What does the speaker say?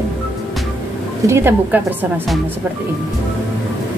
Jadi kita buka bersama-sama seperti ini.